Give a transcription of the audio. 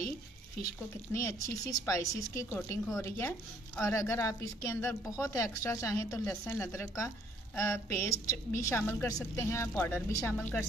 Fish को कितनी अच्छी सी स्पाइसेस की कोटिंग हो रही है। और अगर आप इसके अंदर बहुत एक्स्ट्रा चाहें तो लहसुन अदरक का पेस्ट भी शामिल कर सकते हैं, पाउडर भी शामिल कर।